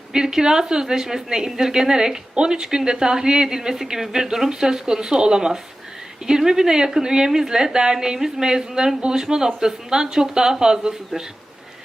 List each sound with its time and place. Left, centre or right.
0.1 s a woman's voice: centre